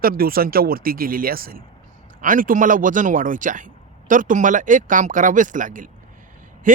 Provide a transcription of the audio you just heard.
दिवसांच्या वरती गेलेली असेल आणि तुम्हाला वजन वाढवायचे आहे, तर तुम्हाला एक काम करावेच लागेल. हे.